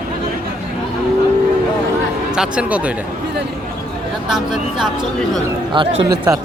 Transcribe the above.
চাচ্ছেন কত এটা? এটার দাম চাইতেছে 48,000। 48।